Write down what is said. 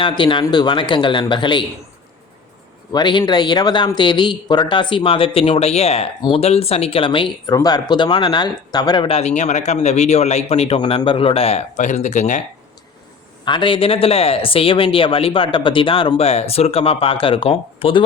அன்பு வணக்கங்கள் நண்பர்களே. வருகின்ற 20ஆம் தேதி புரட்டாசி மாதத்தினுடைய முதல் சனிக்கிழமை ரொம்ப அற்புதமான நாள். தவற விடாதீங்க. மறக்காம இந்த வீடியோவை லைக் பண்ணிட்டு உங்கள் நண்பர்களோட பகிர்ந்துக்குங்க. அன்றைய தினத்தில் செய்ய வேண்டிய வழிபாட்டை பற்றி தான் ரொம்ப சுருக்கமாக பார்க்க இருக்கோம். பொதுவாக.